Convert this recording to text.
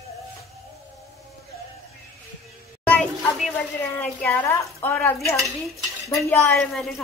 अभी बज रहे हैं 11 और अभी अभी भैया आए मैंने।